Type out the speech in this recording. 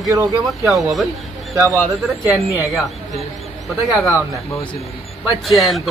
रोके मैं क्या हुआ भाई, क्या बात है, तेरा चैन नहीं है क्या? पता क्या कहा उनने? बहुत सी भाई चैन तो।